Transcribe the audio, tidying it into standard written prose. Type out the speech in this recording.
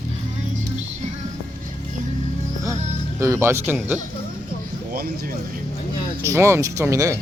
여기 맛있겠는데? 뭐 하는 집인데? 중화 음식점이네.